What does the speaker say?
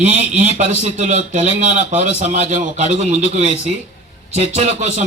ఈ పరిస్థితుల్లో తెలంగాణ పౌర సమాజం ఒక అడుగు ముందుకు వేసి చర్చల కోసం.